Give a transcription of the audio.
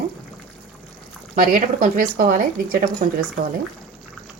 మరిగేటప్పుడు కొంచెం వేసుకోవాలి, దించేటప్పుడు కొంచెం వేసుకోవాలి.